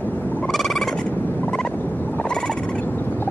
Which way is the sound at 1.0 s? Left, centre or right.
Left.